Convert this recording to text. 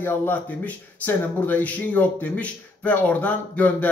Allah demiş, senin burada işin yok demiş ve oradan göndermiş.